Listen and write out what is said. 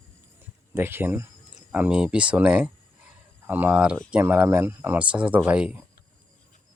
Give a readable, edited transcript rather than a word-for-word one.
দেখেন, আমি পিছনে আমার ক্যামেরাম্যান, আমার চাচাতো ভাই।